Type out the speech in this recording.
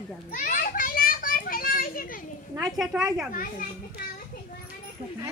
ना छटवा जाबे।